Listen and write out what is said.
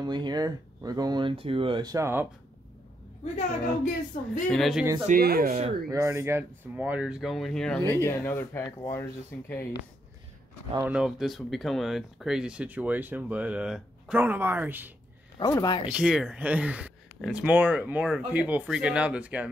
Family here. We're going to a shop. We gotta go get some And as you can see, we already got some waters going here. I'm gonna get another pack of waters just in case. I don't know if this will become a crazy situation, but coronavirus. Coronavirus. It's here. And it's more of people freaking out that's got